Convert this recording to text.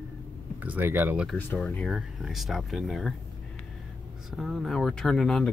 Because they got a liquor store in here, and I stopped in there. So now we're turning on to